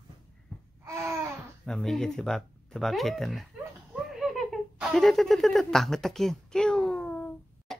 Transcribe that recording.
ម៉ាមីគេធ្វើបាបឆេតិនណា តាំងតាគៀងគៀវ។